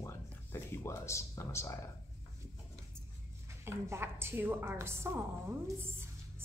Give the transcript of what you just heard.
That he was the Messiah. And back to our Psalms.